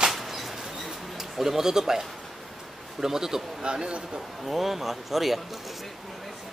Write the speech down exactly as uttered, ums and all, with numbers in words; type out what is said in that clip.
Udah mau tutup, Pak ya? Udah mau tutup? Nah, ini udah tutup. Oh, makasih. Sorry ya.